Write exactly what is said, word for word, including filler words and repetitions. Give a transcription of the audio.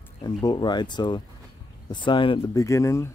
and boat ride. So the sign at the beginning.